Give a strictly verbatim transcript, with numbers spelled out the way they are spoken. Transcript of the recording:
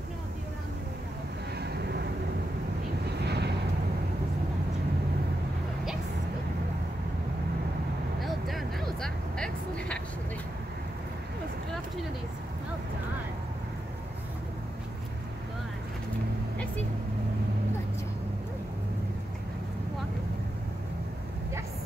No, I'll be around the arena, okay? Thank you so much. Thank you so much. Yes, good boy. Well done. That was excellent, actually. That was good opportunities. Well done. Good. Lexi. Good job. Walking. Yes.